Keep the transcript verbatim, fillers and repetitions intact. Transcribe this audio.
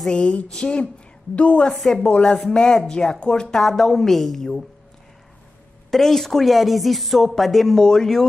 Azeite, duas cebolas média cortada ao meio, três colheres de sopa de molho.